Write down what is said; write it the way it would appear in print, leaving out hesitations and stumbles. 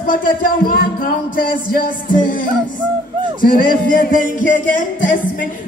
But if you want contest, just test. So if you think you can test me.